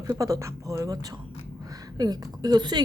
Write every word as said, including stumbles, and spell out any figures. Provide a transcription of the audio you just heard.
얼핏 봐도 다 벌겋죠. 이게 수익.